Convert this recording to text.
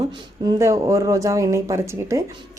இந்த ஒரு ரோஜாவை இன்னைக்கு பறிச்சுக்கிட்டு.